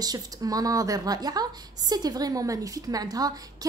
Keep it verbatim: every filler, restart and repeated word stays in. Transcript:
شفت مناظر رائعة. C'était vraiment magnifique معناتها.